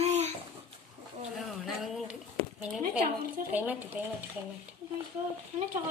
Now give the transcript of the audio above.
ഓണാവുന്നുണ്ട്. കൈമാറ്റി കൈമാറ്റി കൈമാറ്റി.